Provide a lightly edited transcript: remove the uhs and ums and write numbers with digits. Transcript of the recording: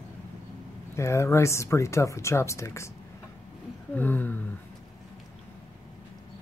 Yeah, that rice is pretty tough with chopsticks. Mmm.